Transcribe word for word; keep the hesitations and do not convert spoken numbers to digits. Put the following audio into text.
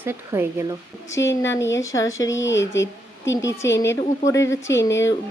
Set হয়ে গেল। Chain না নিয়ে সরাসরি এই যে তিনটি চেইনের উপরের চেইনের।